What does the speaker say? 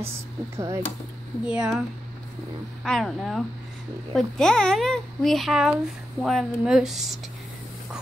We could. Yeah. I don't know. Yeah. But then we have one of the most